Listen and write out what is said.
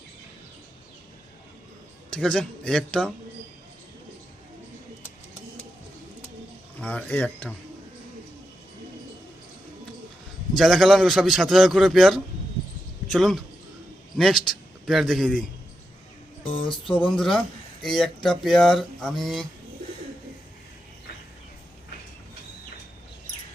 ঠিক আছে, এই একটা আর এই একটা। যা দেখালাম এগুলো সবই 7,000 করে পেয়ার। চলুন নেক্সট পেয়ার দেখিয়ে দিই। তো বন্ধুরা, এই একটা পেয়ার আমি।